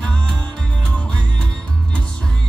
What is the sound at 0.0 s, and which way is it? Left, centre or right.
Music, centre.